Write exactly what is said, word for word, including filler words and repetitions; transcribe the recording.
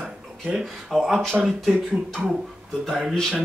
Okay, I'll actually take you through the dilution.